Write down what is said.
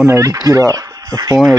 அடிக்கிறா. ஃபோன்.